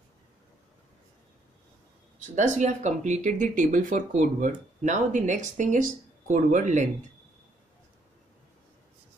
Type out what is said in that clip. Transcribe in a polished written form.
So thus we have completed the table for code word. Now the next thing is code word length.